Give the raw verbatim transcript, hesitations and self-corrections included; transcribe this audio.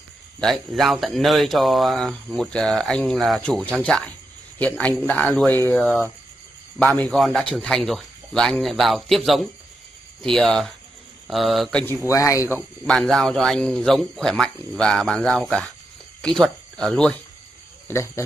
Đấy, giao tận nơi cho một anh là chủ trang trại. Hiện anh cũng đã nuôi ba mươi con đã trưởng thành rồi và anh vào tiếp giống. Thì uh, uh, kênh Chim Cú Hay cũng bàn giao cho anh giống khỏe mạnh và bàn giao cả kỹ thuật uh, nuôi. Đây, đây.